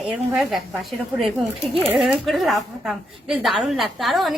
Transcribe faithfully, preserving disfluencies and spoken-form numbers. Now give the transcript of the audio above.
এরকম ভাবে বাসের ওপর এরকম উঠে গিয়ে এরকম করে লাফাতাম, বেশ দারুণ লাগতো। আরো অনেক।